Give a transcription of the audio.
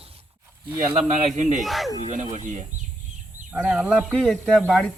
কি আল্লাহ না গাইছেন রে দুজনে বসিয়ে? আরে আল্লাহ কি এটা বাড়ি।